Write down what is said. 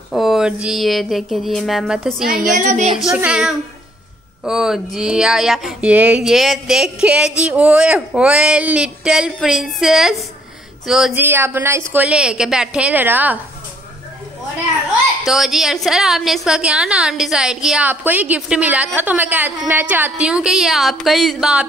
और जी ये देखें जी, मैं अहमद हसीन और जमील शकील। ओ जी आया ये देखे जी, ओए होए लिटिल प्रिंसेस। तो जी अपना इसको लेके बैठे जरा। तो जी अरसल, आपने इसका क्या नाम डिसाइड किया? आपको ये गिफ्ट मिला था तो मैं चाहती हूँ कि ये आपका ही आप।